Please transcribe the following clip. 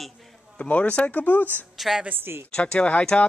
The motorcycle boots? Travesty. Chuck Taylor high top?